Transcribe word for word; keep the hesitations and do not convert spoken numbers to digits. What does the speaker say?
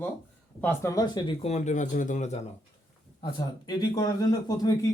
পাঁচ নাম্বার, সেটি কমেন্টের মাধ্যমে তোমরা জানাও। আচ্ছা, এটি করার জন্য প্রথমে কি?